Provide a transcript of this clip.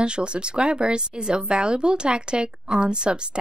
Potential subscribers is a valuable tactic on Substack.